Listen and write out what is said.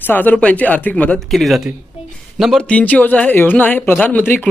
6,000 रुपयांची आर्थिक मदत केली जाते. नंबर 3ची योजना आहे प्रधानमंत्री.